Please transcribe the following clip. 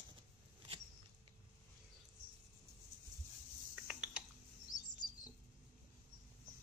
(no speech)